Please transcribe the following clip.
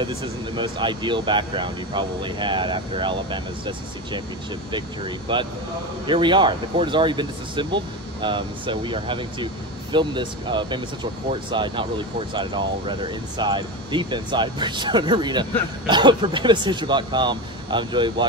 This isn't the most ideal background you probably had after Alabama's SEC championship victory, but here we are. The court has already been disassembled, so we are having to film this BamaCentral courtside, not really courtside at all, rather inside, deep inside Bridgestone Arena for BamaCentral.com. I'm Joey Black.